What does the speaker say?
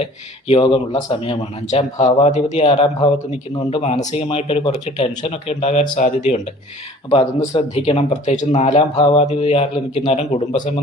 യോഗമുള്ള സമയമാണ്. അഞ്ചാം ഭാവാധിപതി ആറാം ഭാവത്തിൽ നിൽക്കുന്നതുകൊണ്ട് മാനസികമായിട്ടൊരു കുറച്ച് ടെൻഷനൊക്കെ ഉണ്ടാകാൻ സാധ്യതയുണ്ട്. അപ്പോൾ അതൊന്ന് ശ്രദ്ധിക്കണം. പ്രത്യേകിച്ചും നാലാം ഭാവാധിപതി ആറിൽ നിൽക്കുന്നേരം കുടുംബ.